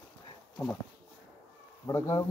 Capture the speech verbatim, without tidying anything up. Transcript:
കണ്ടോ, ഇവിടെയൊക്കെ.